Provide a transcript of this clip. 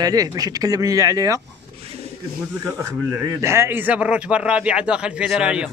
عليه باش يتكلم لي عليها. كيف قلت لك الأخ بالعيد، الحائزه بالرتبه الرابعة داخل الفيدرالية.